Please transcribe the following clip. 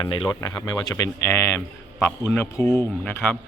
ในรถนะครับ ไม่ว่าจะเป็นแอร์ปรับอุณหภูมินะครับ